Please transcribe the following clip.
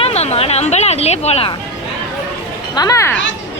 மாமா, நம்மளும் அதுலயே போலாம் மாமா.